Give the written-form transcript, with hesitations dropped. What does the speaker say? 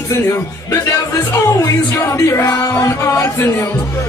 You. The devil is always gonna be around haunting you.